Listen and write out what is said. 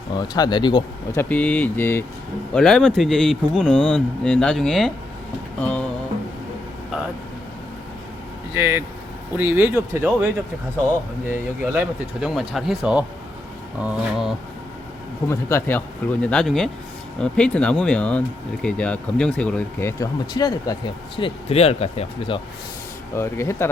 차 내리고 어차피 이제 alignment 이제 이 부분은 나중에 이제 우리 외주업체죠. 외주업체 가서 이제 여기 alignment 조정만 잘 해서 보면 될 것 같아요. 그리고 이제 나중에 페인트 남으면 이렇게 이제 검정색으로 이렇게 좀 한번 칠해야 될 것 같아요. 칠해 드려야 할 것 같아요. 그래서 이렇게 했다.